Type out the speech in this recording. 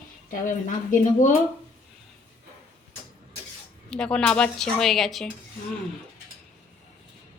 তারপরে আমি নামিয়ে নেবো। দেখো নাবাচ্ছে, হয়ে গেছে। হুম।